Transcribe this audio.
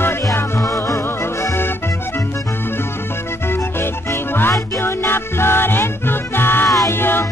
De amor. Es igual que una flor en su tallo.